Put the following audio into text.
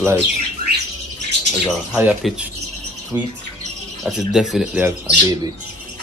Like, there's a higher pitch tweet. That is definitely a baby.